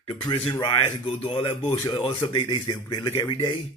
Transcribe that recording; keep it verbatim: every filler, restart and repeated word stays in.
The prison riots and go through all that bullshit, all the stuff they, they, they look every day.